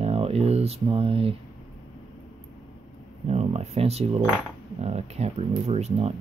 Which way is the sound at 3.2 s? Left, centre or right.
Right.